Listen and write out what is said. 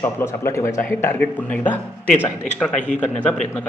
Stop loss आपला ठेवायचा आहे. टार्गेट पुन्हा एकदा तेच आहेत, एक्स्ट्रा काहीही करण्याचा प्रयत्न.